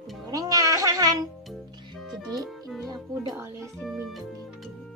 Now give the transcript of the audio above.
Penggorengan. Jadi ini aku udah olesin minyak gitu.